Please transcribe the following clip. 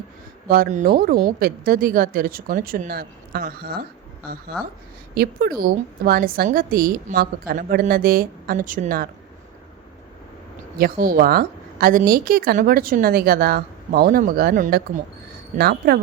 వారు నోరు పెద్దదిగా తెరుచుకొనుచున్నారు. ఆహా, ఆహా, ఇప్పుడు వాని సంగతి మాకు కనబడినదే అనుచున్నారు. యెహోవా, అది నీకే కనబడుచున్నది గదా, మౌనముగా నుండకుము. నా.